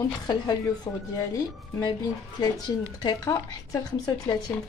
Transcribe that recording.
وندخلها le four ديالي ما بين 30 دقيقة حتى ل 35.